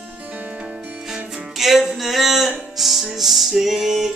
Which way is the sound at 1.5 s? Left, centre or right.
Centre.